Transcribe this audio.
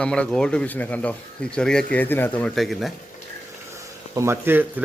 നമ്മുടെ ഗോൾഡ് ഫിഷിനെ കണ്ടോ, ഈ ചെറിയ കേജിനകത്ത് നമ്മൾ ഇട്ടേക്കുന്നത്. അപ്പം മറ്റ്.